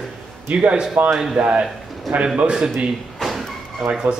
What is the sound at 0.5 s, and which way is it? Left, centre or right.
Speech, right.